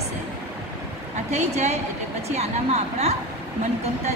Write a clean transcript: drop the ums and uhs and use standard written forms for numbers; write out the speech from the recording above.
આ થઈ જાય એટલે પછી આનામાં આપણા મનગમતા.